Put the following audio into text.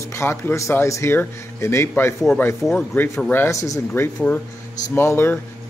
Popular size here, an 8x4x4, great for wrasses and great for smaller